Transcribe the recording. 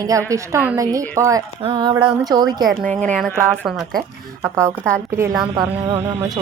അവൾക്ക് ഇഷ്ടമുണ്ടെങ്കിൽ ഇപ്പോൾ അവിടെ ഒന്ന് ചോദിക്കാമായിരുന്നു എങ്ങനെയാണ് ക്ലാസ് എന്നൊക്കെ. അപ്പോൾ അവൾക്ക് താല്പര്യമില്ല എന്ന് പറഞ്ഞതുകൊണ്ട് നമ്മൾ.